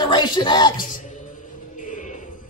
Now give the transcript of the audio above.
Generation X.